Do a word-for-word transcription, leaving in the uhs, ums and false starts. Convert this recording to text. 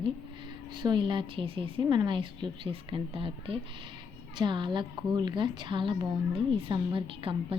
So ఇలా చేసేసి మనం ఐస్ క్యూబ్స్ వేసుకొని తాగితే చాలా కూల్గా చాలా బాగుంది. ఈ సమ్మర్కి కంపల్సరీ.